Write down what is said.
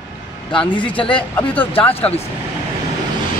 गांधी जी चले, अभी तो जांच का विषय है।